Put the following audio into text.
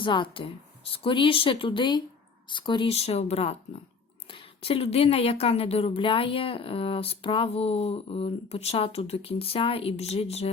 Скоріше туди, скоріше обратно. Це людина, яка не доробляє справу почату до кінця і біжить вже.